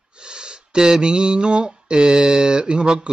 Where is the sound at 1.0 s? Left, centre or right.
Right.